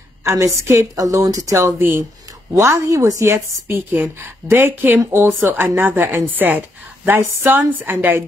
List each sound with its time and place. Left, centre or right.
0.2 s a woman's voice: right
1.8 s speech: right
2.5 s a woman's voice: right